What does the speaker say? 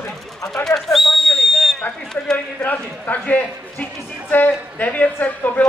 A tak, jak jste fandili, tak byste měli i dražit. Takže 3900 to bylo.